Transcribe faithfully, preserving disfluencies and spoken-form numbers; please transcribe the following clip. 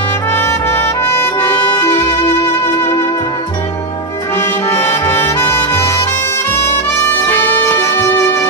(no speech)